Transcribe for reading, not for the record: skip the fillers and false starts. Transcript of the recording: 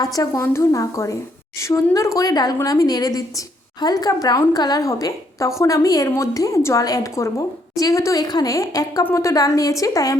কাঁচা গন্ধ না করে। সুন্দর করে ডালগুলো আমি নেড়ে দিচ্ছি। হালকা ব্রাউন কালার হবে তখন আমি এর মধ্যে জল অ্যাড করব। যেহেতু এখানে 1 কাপ মতো ডাল নিয়েছি, তাই আমি